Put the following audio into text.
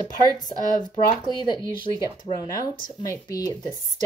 The parts of broccoli that usually get thrown out might be the stem.